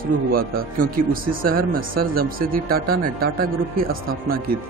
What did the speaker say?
शुरू हुआ था, क्योंकि उसी शहर में सर जमशेदजी टाटा ने टाटा ग्रुप की स्थापना की थी।